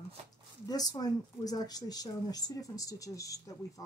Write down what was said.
This one was actually shown, there's two different stitches that we